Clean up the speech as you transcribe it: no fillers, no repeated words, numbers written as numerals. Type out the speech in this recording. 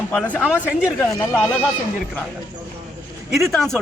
பழசு அவன் செஞ்சிருக்காங்க, நல்லா அழகாக செஞ்சிருக்கிறாங்க. இது தான்.